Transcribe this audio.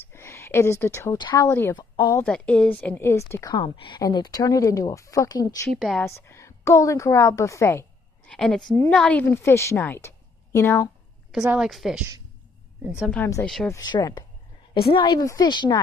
It is the totality of all that is and is to come, and they've turned it into a fucking cheap-ass Golden Corral buffet. And it's not even fish night, you know? Because I like fish. And sometimes they serve shrimp. It's not even fish night.